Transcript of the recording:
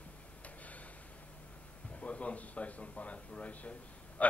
Performance is based on financial ratios.